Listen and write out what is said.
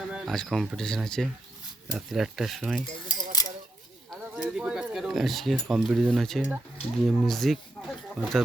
আজ কম্পিটিশান আছে রাত্রি 8টার সময়। আজকে কম্পিটিশান আছে দিয়ে মিউজিক, অর্থাৎ।